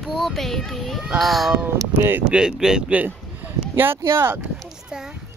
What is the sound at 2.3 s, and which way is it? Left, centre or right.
Speech, centre.